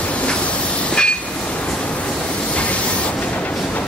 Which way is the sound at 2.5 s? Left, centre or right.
Left.